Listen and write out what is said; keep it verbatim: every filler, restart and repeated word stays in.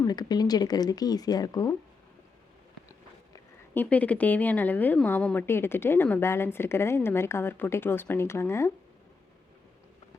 நம்மளுக்கு பிழிஞ்சு எடுக்கிறதுக்கு ஈஸியாக இருக்கும். இப்போ இதுக்கு தேவையான அளவு மாவை மட்டும் எடுத்துகிட்டு நம்ம பேலன்ஸ் இருக்கிறத இந்த மாதிரி கவர் போட்டு க்ளோஸ் பண்ணிக்கலாங்க.